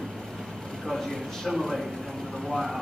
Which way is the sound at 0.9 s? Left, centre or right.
Centre.